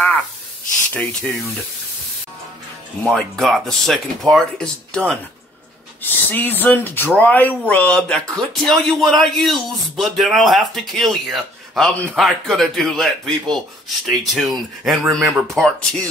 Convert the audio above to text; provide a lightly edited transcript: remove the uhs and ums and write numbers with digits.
Stay tuned. My God, the second part is done. Seasoned, dry rubbed. I could tell you what I use, but then I'll have to kill you. I'm not gonna do that, people. Stay tuned and remember part 2.